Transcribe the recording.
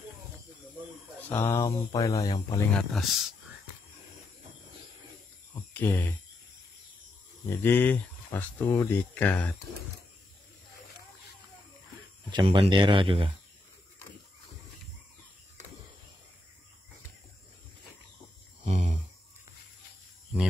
Sampailah yang paling atas. Okey. Jadi lepas tu diikat. Macam bendera juga. Ini.